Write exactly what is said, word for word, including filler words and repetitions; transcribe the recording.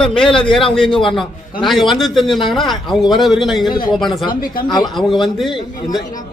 மேல் அதிகாரி அவங்க எங்க வரணும். நாங்க வந்து தெரிஞ்சிருந்தாங்கன்னா அவங்க வர வரைக்கும் நாங்க இங்கிருந்து போக மாட்டோம் சார். அவ- அவங்க வந்து இந்த.